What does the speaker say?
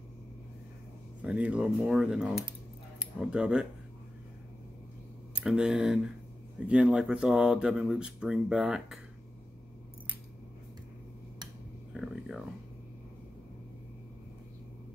If I need a little more, then I'll dub it. And then again, like with all dubbing loops, bring back. There we go.